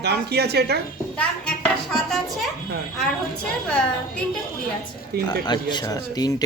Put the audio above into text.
দাম কি আছে এটা? দাম একটা 7 আছে। হ্যাঁ। আর হচ্ছে 3টে 20 আছে। 3টে 20। আচ্ছা, তিনটে।